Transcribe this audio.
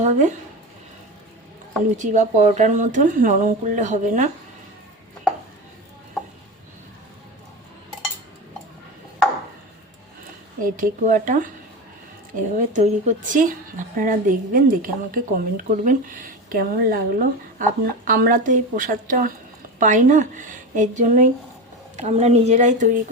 হবে, লুচি বা পরোটার মতন নরম করলে হবে না। এই ঠেকুয়াটা এভাবে তৈরি করছি, আপনারা দেখবেন, দেখে আমাকে কমেন্ট করবেন কেমন লাগলো। আমরা তো এই প্রসাদটা পাই না, এর জন্যই আমরা নিজেরাই তৈরি।